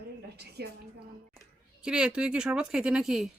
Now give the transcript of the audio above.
কিরে, তুই কি শরবত খাইতে নাকি?